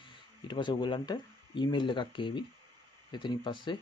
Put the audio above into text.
ඊට පස්සේ ඔයගොල්ලන්ට ඊමේල් එකක් ඒවි. එතනින් පස්සේ.